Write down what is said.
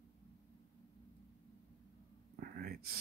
All right.